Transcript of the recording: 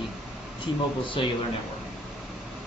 T-Mobile cellular network.